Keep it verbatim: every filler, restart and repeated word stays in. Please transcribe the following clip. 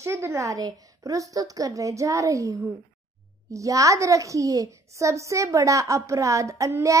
प्रसिद्ध नारे प्रस्तुत करने जा रही हूँ। याद रखिए, सबसे बड़ा अपराध अन्याय।